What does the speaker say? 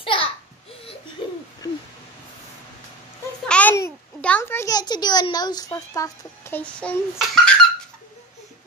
And don't forget to do a nose for qualifications.